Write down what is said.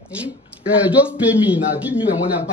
Just pay me now. Give me my money and